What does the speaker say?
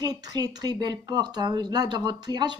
Très, très, très belle porte. Hein. Là, dans votre tirage,